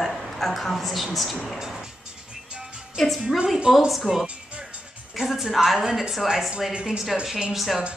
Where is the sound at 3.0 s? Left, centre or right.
Centre.